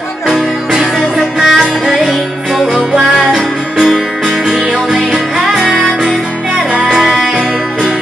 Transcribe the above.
Eases up my pain for a while. The only habit that I keep.